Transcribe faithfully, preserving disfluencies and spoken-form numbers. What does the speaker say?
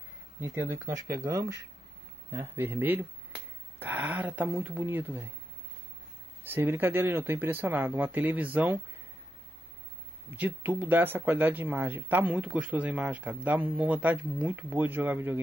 Nintendo que nós pegamos, né? Vermelho. Cara, tá muito bonito, velho. Sem brincadeira, eu tô impressionado. Uma televisão de tubo dá essa qualidade de imagem. Tá muito gostosa a imagem, cara. Dá uma vontade muito boa de jogar videogame.